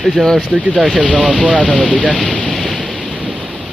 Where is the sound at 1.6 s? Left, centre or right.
Left.